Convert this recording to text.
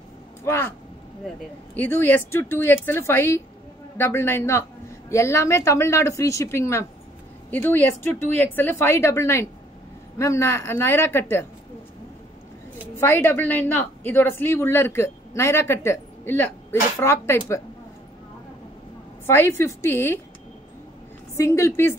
வா. இது அதே. இது S to 2XL 599 தான். எல்லாமே தமிழ்நாடு free shipping ma'am. இது S to 2XL 599 ma'am. Naira cut 599 தான். இதோட ஸ்லீவ் உள்ள இருக்கு. நைரா கட்டு இல்ல, இது frock type. 550 single piece.